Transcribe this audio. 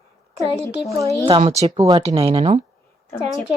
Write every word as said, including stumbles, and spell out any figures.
తొలగిపోయి తాము చెప్పు వాటినైనను. తాము.